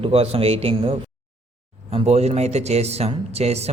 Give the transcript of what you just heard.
కోసం వెయిటింగ్. భోజనం అయితే చేసాం.